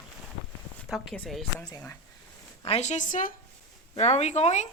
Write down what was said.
터키에서 일상생활. 아이시스, where are we going?